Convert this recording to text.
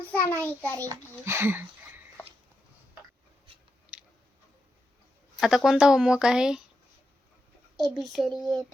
ऐसा नहीं करेगी. आता कोणता होमवर्क आहे? ABCD.